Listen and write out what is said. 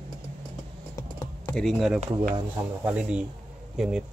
Jadi nggak ada perubahan sama sekali di unit.